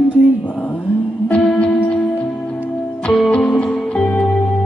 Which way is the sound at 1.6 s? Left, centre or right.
Left.